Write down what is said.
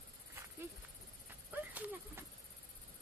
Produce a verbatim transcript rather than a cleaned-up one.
Đi.